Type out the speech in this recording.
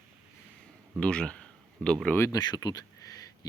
Дуже добре видно, що тут.